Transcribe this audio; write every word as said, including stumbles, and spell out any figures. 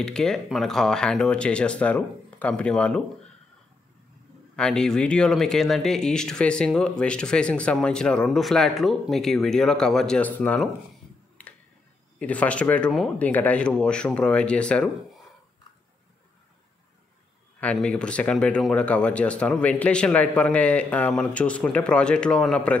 ఎయిట్కే మనకు hand over చేసేస్తారు company వాళ్ళు. అండ్ ఈ వీడియోలో మీకు ఏంటంటే east facing, west facing సంబంధించిన రెండు ఫ్లాట్లు మీకు ఈ వీడియోలో కవర్ చేస్తున్నాను. ఇది ఫస్ట్ బెడ్రూము, దీనికి attached washroom provide చేశారు. అండ్ మీకు ఇప్పుడు సెకండ్ బెడ్రూమ్ కూడా కవర్ చేస్తాను. వెంటిలేషన్ లైట్ పరంగా మనకు చూసుకుంటే ప్రాజెక్ట్లో ఉన్న ప్రతి